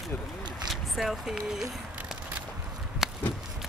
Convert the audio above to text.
Селфи.